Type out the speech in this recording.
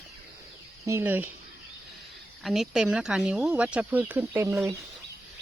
นี่เลย อันนี้เต็มแล้วค่ะนิ้ววัชพืชขึ้นเต็มเลย